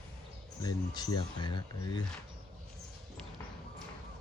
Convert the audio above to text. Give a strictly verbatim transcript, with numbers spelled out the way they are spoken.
เล่นเชือกไปแล้วเออ